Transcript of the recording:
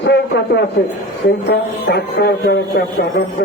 কত আছে সেইটা ডাক্তার একটা তদন্ত।